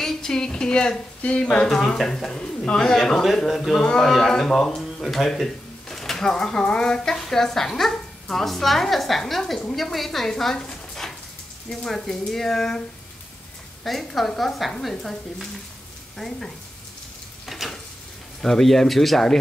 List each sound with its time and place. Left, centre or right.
0.0 s speech: centre; by 1.7 s left
1.7 s speech: centre
13.8 s speech: centre
17.5 s frying: centre
18.4 s speech: centre